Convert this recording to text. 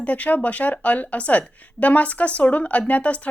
अध्यक्ष बशर अल असद दमास्कस सोडून अज्ञातस्थळी.